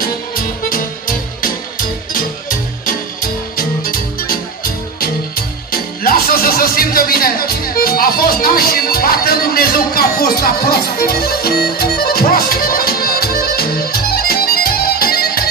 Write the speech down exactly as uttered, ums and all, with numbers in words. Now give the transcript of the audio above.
Lasă să se simtă bine. A fost naș și bată Dumnezeu capul ăsta prost. Prost.